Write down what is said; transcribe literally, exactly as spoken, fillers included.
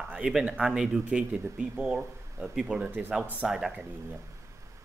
even uneducated people, uh, people that is outside academia.